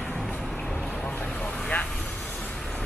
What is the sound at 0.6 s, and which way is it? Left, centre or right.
Vehicle, left.